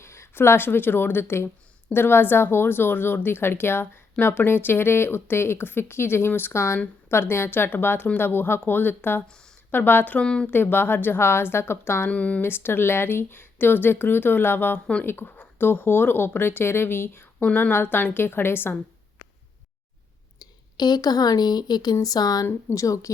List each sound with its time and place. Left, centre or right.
0.0 s speech: left
10.2 s speech: centre
10.5 s speech: left
12.0 s speech: left
12.4 s speech: left
17.4 s speech: left
22.0 s speech: left
22.7 s speech: left